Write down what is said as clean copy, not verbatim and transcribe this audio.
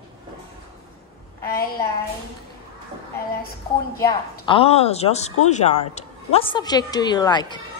I like schoolyard. Oh, your schoolyard. What subject do you like?